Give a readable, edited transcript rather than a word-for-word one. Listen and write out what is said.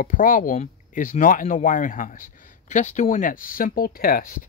The problem is not in the wiring harness. Just doing that simple test.